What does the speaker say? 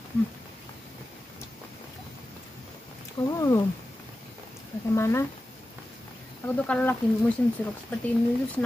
Bagaimana? Aku tuh kalau lagi musim jeruk seperti ini tuh.